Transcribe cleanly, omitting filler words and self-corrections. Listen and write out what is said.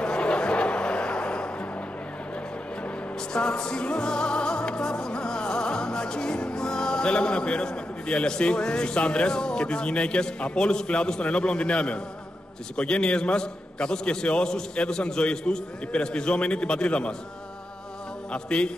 Στα ψηλά τα βουνά να Θα θέλαμε να αφιερώσουμε αυτή τη διέλευση στους άνδρες και τις γυναίκες από όλους τους κλάδους των ενόπλων δυνάμεων, στις οικογένειές μας, καθώς και σε όσους έδωσαν τη ζωή τους υπερασπιζόμενοι την πατρίδα μας. Αυτή